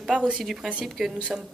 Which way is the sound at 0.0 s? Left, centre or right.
Right.